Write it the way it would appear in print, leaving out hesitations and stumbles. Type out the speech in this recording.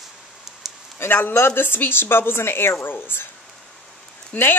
And I love the speech bubbles and the arrows. Now